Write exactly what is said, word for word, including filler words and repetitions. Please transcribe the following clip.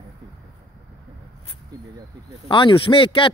Anyus, még kettő.